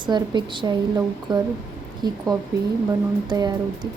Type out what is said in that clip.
मिक्सरपेक्षाही लवकर ही कॉफी बनवून तयार होते.